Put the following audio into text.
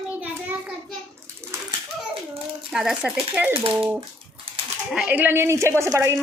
দাদার সাথে খেলবো। হ্যাঁ, এগুলো নিয়ে নিচে বসে পড়ো। এই।